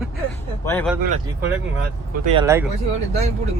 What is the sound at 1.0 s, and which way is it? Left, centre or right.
Speech, centre.